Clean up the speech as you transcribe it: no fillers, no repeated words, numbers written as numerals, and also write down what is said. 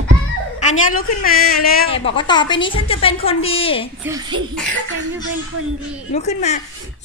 อันเนี้ยลุกขึ้นมาเร็วบอกว่าต่อไปนี้ฉันจะเป็นคนดี ฉันจะเป็นคนดี ลุกขึ้นมา